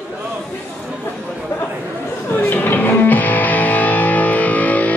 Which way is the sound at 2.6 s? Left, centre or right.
Left.